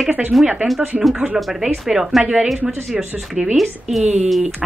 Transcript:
Sé que estáis muy atentos y nunca os lo perdéis, pero me ayudaréis mucho si os suscribís y